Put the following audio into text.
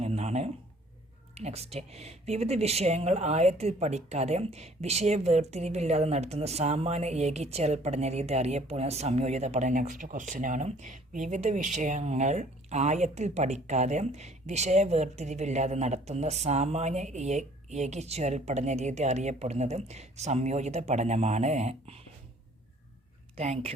എന്നാണ്. നെക്സ്റ്റ്, വിവിധ വിഷയങ്ങൾ ആഴത്തിൽ പഠിക്കാതെ വിഷയ വേർതിരിവില്ലാതെ നടത്തുന്ന സാമാന്യ ഏകീച്ചേരൽ പഠനരീതി അറിയപ്പെടുന്ന സംയോജിത പഠനം. നെക്സ്റ്റ് ക്വസ്റ്റ്യൻ ആണ്. വിവിധ വിഷയങ്ങൾ ആഴത്തിൽ പഠിക്കാതെ വിഷയ വേർതിരിവില്ലാതെ നടത്തുന്ന സാമാന്യ ഏകീച്ചേരൽ പഠനരീതി അറിയപ്പെടുന്നത് സംയോജിത പഠനമാണ്. Thank you.